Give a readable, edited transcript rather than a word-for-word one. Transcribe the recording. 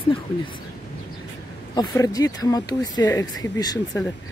Находится Афродит Матусия Exhibition Center.